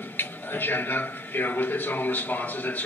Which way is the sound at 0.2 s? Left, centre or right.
Left.